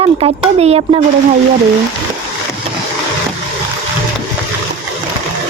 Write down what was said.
কাটটা দেই আপনা করে ভাইয়া রে।